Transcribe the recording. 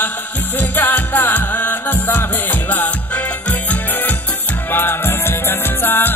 คิดถึงการดาน้ำตาเพลา บารมีกันสร้าง